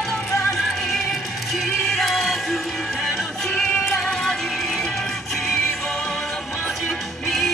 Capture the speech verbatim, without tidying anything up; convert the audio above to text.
かない。開く手のひらに希望の文字。